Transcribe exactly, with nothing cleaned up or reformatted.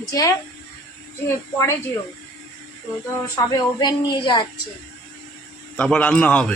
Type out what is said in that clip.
যে যে পরে যেও, তো তো সবে ওভেন নিয়ে যাচ্ছে। তারপর রান্না হবে।